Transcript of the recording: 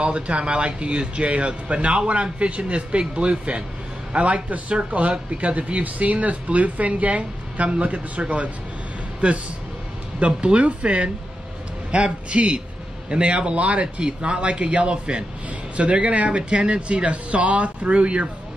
All the time I like to use J hooks, but not when I'm fishing this big bluefin. I like the circle hook because if you've seen this bluefin, gang, come look at the circle hooks. The bluefin have teeth, and they have a lot of teeth, not like a yellowfin. So they're gonna have a tendency to saw through your